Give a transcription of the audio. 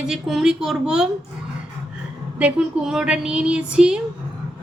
যে কুমড়ি করব, দেখুন কুমড়োটা নিয়ে নিয়েছি।